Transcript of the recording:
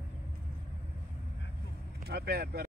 Not bad, buddy.